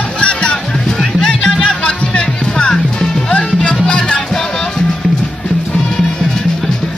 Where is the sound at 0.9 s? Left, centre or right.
Left.